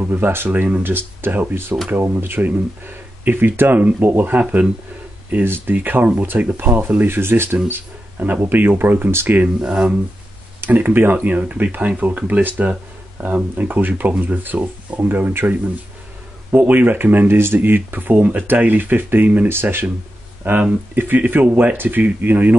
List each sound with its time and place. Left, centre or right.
0.1 s speech: right
8.2 s speech: right
9.6 s speech: centre
10.6 s speech: right
16.5 s speech: right